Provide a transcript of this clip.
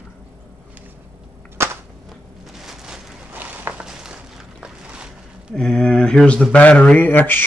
And here's the battery,